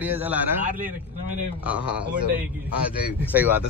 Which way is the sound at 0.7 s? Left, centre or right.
Right.